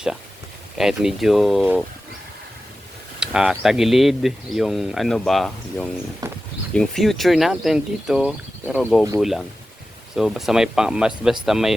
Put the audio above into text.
Siya. Kahit medyo tagilid yung ano ba, yung future natin dito, pero go go lang. So basta may.